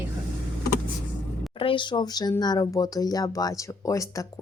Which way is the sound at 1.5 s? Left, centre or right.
Left.